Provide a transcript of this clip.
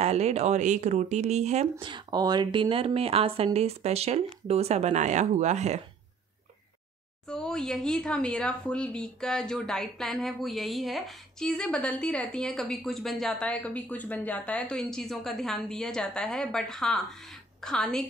Salad और एक रोटी ली है और डिनर में आज संडे स्पेशल डोसा बनाया हुआ है। तो यही था मेरा फुल वीक का जो डाइट प्लान है वो यही है। चीज़ें बदलती रहती हैं, कभी कुछ बन जाता है कभी कुछ बन जाता है, तो इन चीज़ों का ध्यान दिया जाता है। बट हाँ, खाने